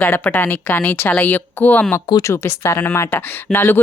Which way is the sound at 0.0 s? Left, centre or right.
Left.